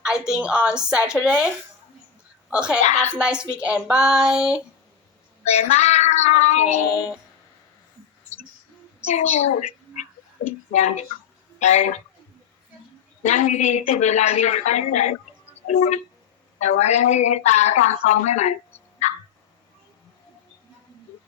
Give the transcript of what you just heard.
I think on Saturday. Okay, have a nice weekend. Bye. บ๊ายบาย Okay. ยังไปนั่งดีๆถึงเวลาเรียนไปแต่ว่าให้ตาทำคอมให้หน่อย